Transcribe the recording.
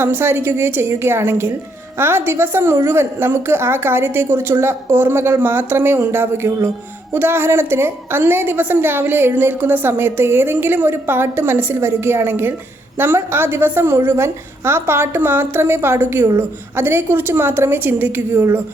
സംസാരിക്കുകയോ ചെയ്യുകയാണെങ്കിൽ ആ ദിവസം മുഴുവൻ നമുക്ക് ആ കാര്യത്തെക്കുറിച്ചുള്ള ഓർമ്മകൾ മാത്രമേ ഉണ്ടാവുകയുള്ളൂ. ഉദാഹരണത്തിന്, അന്നേ ദിവസം രാവിലെ എഴുന്നേൽക്കുന്ന സമയത്ത് ഏതെങ്കിലും ഒരു പാട്ട് മനസ്സിൽ വരികയാണെങ്കിൽ നമ്മൾ ആ ദിവസം മുഴുവൻ ആ പാട്ട് മാത്രമേ പാടുകയുള്ളൂ, അതിനെക്കുറിച്ച് മാത്രമേ ചിന്തിക്കുകയുള്ളൂ.